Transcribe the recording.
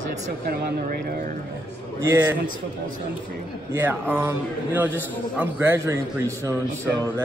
Is that still kind of on the radar? Yeah. Once football's done for you? Yeah, you know, just I'm graduating pretty soon, so.